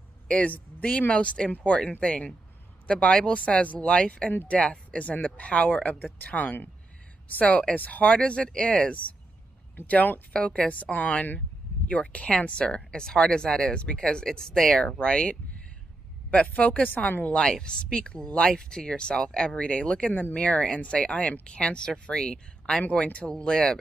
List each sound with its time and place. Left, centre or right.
0.5 s speech: left
9.8 s speech: left
10.3 s speech: left
18.5 s speech: centre
20.1 s speech: left; by 22.8 s centre
22.8 s speech: left